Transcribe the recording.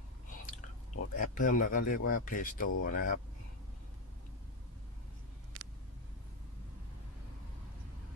โหลดแอปเพิ่มแล้วก็เรียกว่า Play Store นะครับ